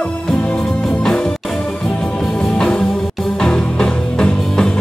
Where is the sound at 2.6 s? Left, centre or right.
Left.